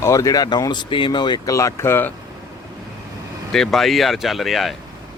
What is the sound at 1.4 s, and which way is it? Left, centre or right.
Speech, left.